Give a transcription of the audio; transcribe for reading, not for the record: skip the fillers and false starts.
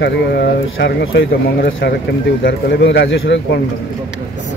ସାର୍ଙ୍କ ସହିତ ମଙ୍ଗରାଜ ସାର୍ କେମିତି ଉଦ୍ଧାର କଲେ ଏବଂ ରାଜ୍ୟ ସରକାର କ'ଣ?